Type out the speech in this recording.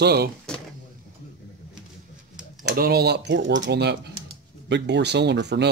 So, I done all that port work on that big bore cylinder for nothing.